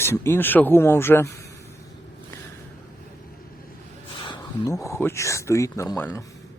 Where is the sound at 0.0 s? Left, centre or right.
Centre.